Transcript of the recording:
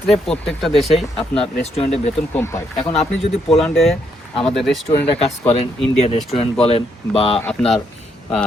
প্রত্যেকটা দেশেই আপনার রেস্টুরেন্টে বেতন কম পায়। এখন আপনি যদি পোল্যান্ডে আমাদের রেস্টুরেন্টে কাজ করেন, ইন্ডিয়ান রেস্টুরেন্ট বলেন বা আপনার